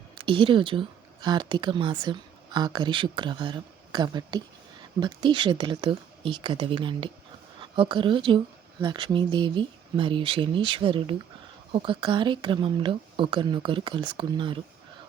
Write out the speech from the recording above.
ఈరోజు కార్తీక మాసం ఆఖరి శుక్రవారం కాబట్టి భక్తి శ్రద్ధలతో ఈ కథ వినండి. ఒకరోజు లక్ష్మీదేవి మరియు శనీశ్వరుడు ఒక కార్యక్రమంలో ఒకరినొకరు కలుసుకున్నారు.